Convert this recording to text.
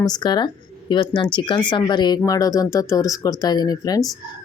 ನಮಸ್ಕಾರ. ಇವತ್ತು ನಾನು ಚಿಕನ್ ಸಾಂಬಾರು ಹೇಗೆ ಮಾಡೋದು ಅಂತ ತೋರಿಸ್ಕೊಡ್ತಾ ಇದ್ದೀನಿ ಫ್ರೆಂಡ್ಸ್.